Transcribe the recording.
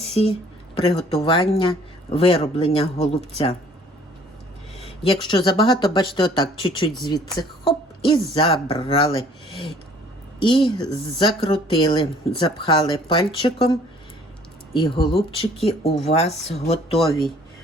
Приготування, вироблення голубця. Якщо забагато, бачите, отак, чуть-чуть звідси хоп, і забрали. І закрутили, запхали пальчиком, і голубчики у вас готові.